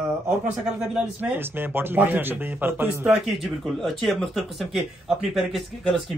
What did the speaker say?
और कौन सा कलर था बिलाल इसमें? इसमें बॉटल ग्रीन, तो इस तरह की जी बिल्कुल अच्छे मुख्तलिफ किस्म के अपनी प्यारे कलर्स की।